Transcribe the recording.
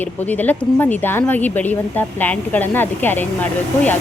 ಇರ್ಬೋದು, ಇದೆಲ್ಲ ತುಂಬ ನಿಧಾನವಾಗಿ ಬೆಳೆಯುವಂಥ ಪ್ಲ್ಯಾಂಟ್ಗಳನ್ನು ಅದಕ್ಕೆ ಅರೇಂಜ್ ಮಾಡಬೇಕು.